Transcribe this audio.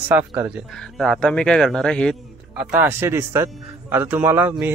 साफ करायचे. तर आता मी काय करणार आहे, हे आता असे दिसतात. आता तुम्हाला मी.